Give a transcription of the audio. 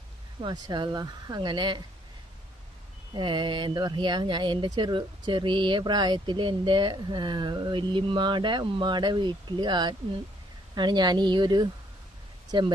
മാഷാ അല്ലാ. അങ്ങനെ എന്താ പറയുക, ഞാൻ എന്റെ ചെറിയ പ്രായത്തിൽ എന്റെ വല്യമ്മയുടെ ഉമ്മയുടെ വീട്ടിൽ ആണ് ഞാൻ ഈ ഒരു.